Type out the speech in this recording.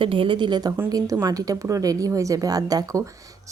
ঢেলে দিলে তখন কিন্তু মাটিটা পুরো রেডি হয়ে যাবে। আর দেখো।